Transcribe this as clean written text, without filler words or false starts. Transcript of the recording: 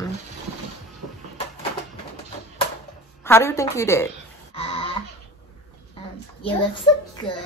How do you think you did? Your lips look good.